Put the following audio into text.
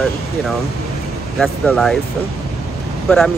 You know, that's the life. But I mean,